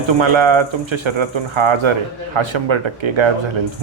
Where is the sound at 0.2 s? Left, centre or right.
Right.